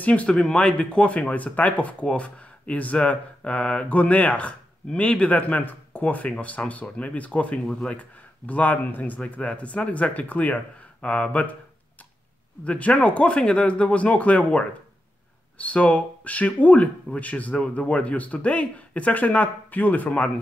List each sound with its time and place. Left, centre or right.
0.0 s speech: left
12.6 s speech: left